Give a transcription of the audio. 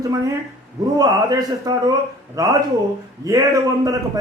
గురువు ఆదేశిస్తాడు. రాజు 700కు.